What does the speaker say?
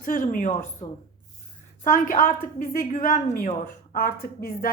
Tırmıyorsun. Sanki artık bize güvenmiyor. Artık bizden